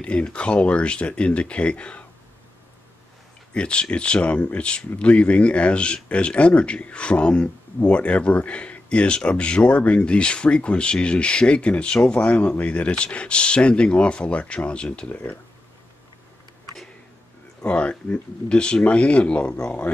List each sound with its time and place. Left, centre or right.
0.0 s speech: left
3.5 s speech: left
15.0 s speech: left
17.6 s speech: left